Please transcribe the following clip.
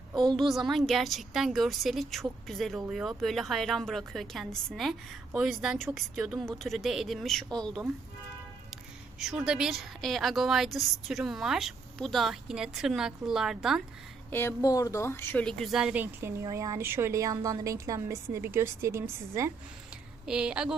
Olduğu zaman gerçekten görseli çok güzel oluyor. Böyle hayran bırakıyor kendisine. O yüzden çok istiyordum. Bu türü de edinmiş oldum. Şurada bir Agavoides türüm var. Bu da yine tırnaklılardan. Bordo. Şöyle güzel renkleniyor. Yani şöyle yandan renklenmesini bir göstereyim size.